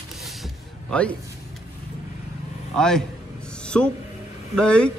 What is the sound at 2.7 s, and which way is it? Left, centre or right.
Speech, centre.